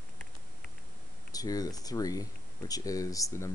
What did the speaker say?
to the 3, which is the number.